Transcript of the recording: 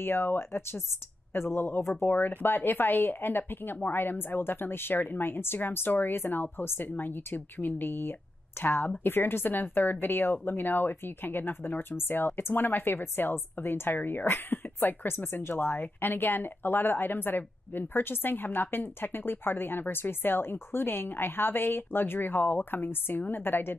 That's just is a little overboard. But if I end up picking up more items, I will definitely share it in my Instagram stories and I'll post it in my YouTube community tab. If you're interested in a third video, let me know if you can't get enough of the Nordstrom sale. It's one of my favorite sales of the entire year. It's like Christmas in July. And again, a lot of the items that I've been purchasing have not been technically part of the anniversary sale, including I have a luxury haul coming soon that I did.